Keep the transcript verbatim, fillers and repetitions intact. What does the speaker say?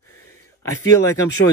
I feel like I'm showing